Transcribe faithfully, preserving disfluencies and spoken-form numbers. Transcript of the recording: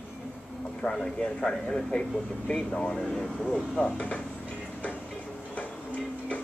I'm trying to, again, try to imitate what they're feeding on, and it's a little tough.